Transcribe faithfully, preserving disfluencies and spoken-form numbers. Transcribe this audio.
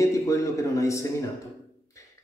Mieti quello che non hai seminato.